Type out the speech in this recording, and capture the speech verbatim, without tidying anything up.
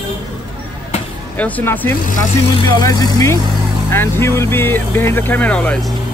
এ হচ্ছে Nasim. Nasim will be always with me and he will be behind the camera always.